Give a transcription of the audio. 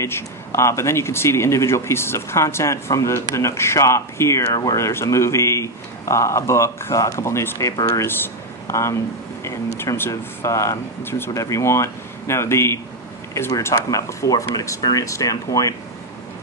But then you can see the individual pieces of content from the Nook shop here, where there's a movie, a book, a couple newspapers, in terms of whatever you want. Now, as we were talking about before, from an experience standpoint,